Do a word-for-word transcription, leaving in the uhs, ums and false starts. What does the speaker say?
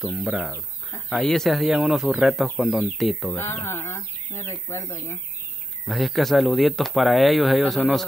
Acostumbrado. Ahí se hacían unos sus retos con Don Tito, ¿verdad? Ajá, me recuerdo yo. Así es que saluditos para ellos, ellos son los